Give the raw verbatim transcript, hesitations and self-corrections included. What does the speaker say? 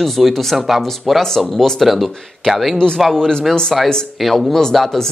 dezoito centavos por ação, mostrando que além dos valores mensais, em algumas datas